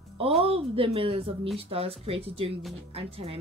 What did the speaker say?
Of the millions of new stars created during the antennae.